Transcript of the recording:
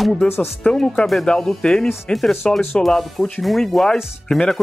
Mudanças estão no cabedal do tênis, entressola e solado continuam iguais. Primeira coisa